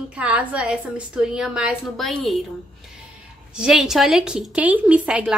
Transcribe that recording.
Em casa, essa misturinha mais no banheiro. Gente, olha aqui, quem me segue lá